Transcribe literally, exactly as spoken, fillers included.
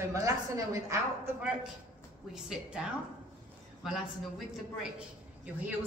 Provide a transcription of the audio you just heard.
So Malasana without the brick, we sit down. Malasana with the brick, your heels.